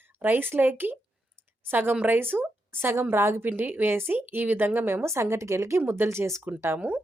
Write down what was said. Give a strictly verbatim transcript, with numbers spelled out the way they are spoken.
రైస్లోకి సగం రైసు, సగం రాగిపిండి వేసి ఈ విధంగా మేము సంగటి గెలికి ముద్దలు చేసుకుంటాము.